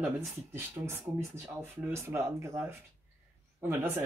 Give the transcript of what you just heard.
Damit es die Dichtungsgummis nicht auflöst oder angreift. Und wenn das